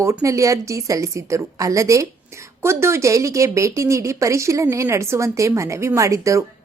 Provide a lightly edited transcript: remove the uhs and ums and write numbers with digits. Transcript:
ಕೋರ್ಟ್ನಲ್ಲಿ ಅರ್ಜಿ ಸಲ್ಲಿಸಿದ್ದರು. ಅಲ್ಲದೆ ಖುದ್ದು ಜೈಲಿಗೆ ಭೇಟಿ ನೀಡಿ ಪರಿಶೀಲನೆ ನಡೆಸುವಂತೆ ಮನವಿ ಮಾಡಿದ್ದರು.